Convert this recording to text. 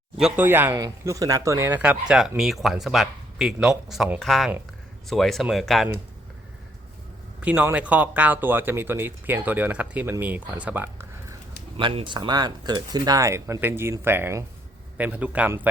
ยกตัวอย่างลูกสุนัขตัวนี้นะครับ จะมีขวัญสะบัดปีกนกสองข้าง สวยเสมอกัน พี่น้องในคอก 9 ตัวจะมีตัวนี้เพียงตัวเดียวนะครับ ที่มันมีขวัญสะบัด มันสามารถเกิดขึ้นได้ มันเป็นยีนแฝง เป็นพันธุกรรมแฝ